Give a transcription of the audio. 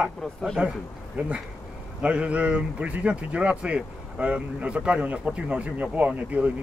Просто житель. Значит, президент Федерации закаливания спортивного зимнего плавания «Белый.